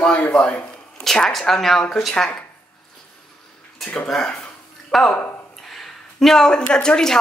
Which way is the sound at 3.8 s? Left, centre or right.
Centre.